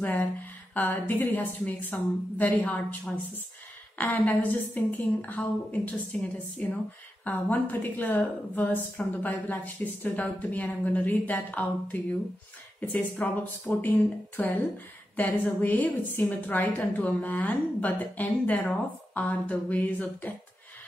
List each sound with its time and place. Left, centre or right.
0.0 s a woman's voice: left